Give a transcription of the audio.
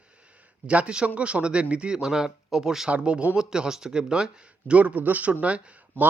জাতিসংঘ সনদের নীতি মানার ওপর সার্বভৌমত্বে হস্তক্ষেপ নয়, জোর প্রদর্শন নয়।